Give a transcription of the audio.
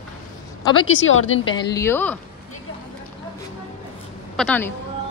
अबे किसी और दिन पहन लियो, पता नहीं।